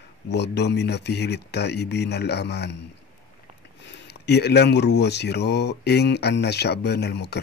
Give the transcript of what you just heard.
Wa dhamina fihi lit-taibinal aman. I'lamu ruwa sira ing anna Sya'banal.